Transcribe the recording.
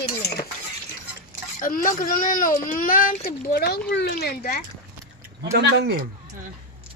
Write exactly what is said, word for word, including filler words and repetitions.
엄마, 그러면 엄마한테 뭐라고 부르면 돼? 이 담당님. 응.